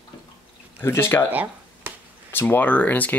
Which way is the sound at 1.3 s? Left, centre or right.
Right.